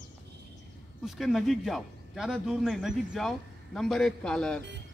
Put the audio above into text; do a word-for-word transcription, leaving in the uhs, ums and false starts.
उसके नजीक जाओ, ज़्यादा दूर नहीं, नजीक जाओ। नंबर एक कॉलर।